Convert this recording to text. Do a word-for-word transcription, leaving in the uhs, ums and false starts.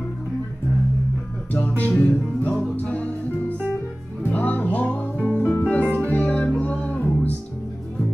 Don't you notice how hopelessly I'm lost?